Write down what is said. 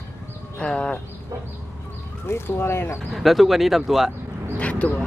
เฮ้ยตัวอะไรน่ะ แล้วทุกวันนี้ทำตัว ตัว